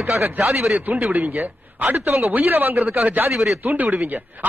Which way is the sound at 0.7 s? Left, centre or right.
Right.